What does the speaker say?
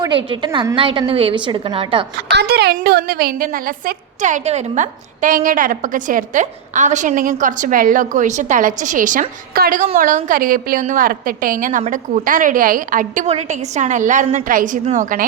കൂടി ഇട്ടിട്ട് നന്നായിട്ടൊന്ന് വേവിച്ചെടുക്കണം കേട്ടോ. അത് രണ്ടും ഒന്ന് വെന്ത് നല്ല സെറ്റായിട്ട് വരുമ്പം തേങ്ങയുടെ അരപ്പൊക്കെ ചേർത്ത് ആവശ്യമുണ്ടെങ്കിൽ കുറച്ച് വെള്ളമൊക്കെ ഒഴിച്ച് തിളച്ച ശേഷം കടുകും മുളകും കറിവേപ്പിലയും ഒന്ന് വറുത്തിട്ട് കഴിഞ്ഞാൽ നമ്മുടെ കൂട്ടാൻ റെഡിയായി. അടിപൊളി ടേസ്റ്റാണ്. എല്ലാവരും ഒന്ന് ട്രൈ ചെയ്ത് നോക്കണേ.